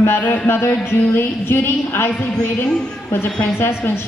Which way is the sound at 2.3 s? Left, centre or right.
Centre.